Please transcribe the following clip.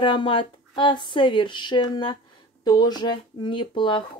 Аромат совершенно тоже неплохой.